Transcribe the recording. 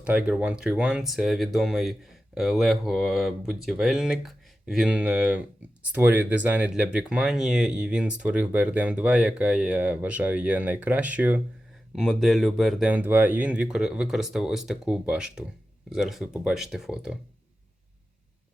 Tiger 131 – це відомий Лего-будівельник. Він створює дизайни для Brickmania, і він створив BRDM 2, яка, я вважаю, є найкращою моделлю BRDM 2, і він використав ось таку башту. Зараз ви побачите фото.